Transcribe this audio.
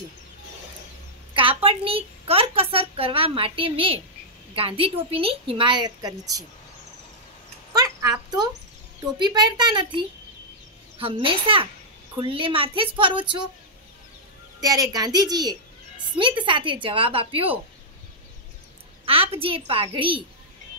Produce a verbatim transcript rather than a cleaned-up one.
કાપડની કરકસર કરવા માટે મેં ગાંધી ટોપીની હિમાયત કરી છે, પણ આપ તો ટોપી પહેરતા નથી, હંમેશા ખુલ્લે માથે જ ફરો છો. ત્યારે ગાંધીજીએ સ્મિત સાથે જવાબ આપ્યો, આપ જે પાઘડી